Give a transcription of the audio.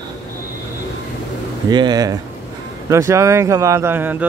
Yeah. Lo shopping.